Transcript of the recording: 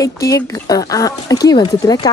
के भन्छ त्यसलाई?